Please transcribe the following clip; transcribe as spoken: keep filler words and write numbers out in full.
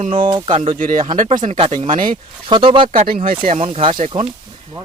কাণ্ড জুড়ে hundred percent cutting, মানে শতভাগ কাটিং হয়েছে এমন ঘাস এখন।